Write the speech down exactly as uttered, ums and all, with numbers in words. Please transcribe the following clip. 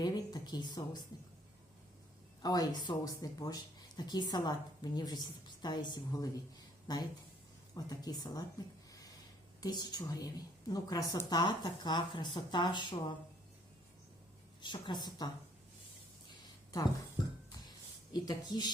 Гривень такий соусник. Ой, соусник, боже, такий салат. Мені вже всі заплітається в голові. Знаєте, отакий салатник. Тисячу гривень. Ну, красота така, красота, що, що красота. Так. І такі.